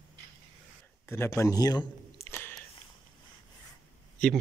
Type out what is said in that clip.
Dann hat man hier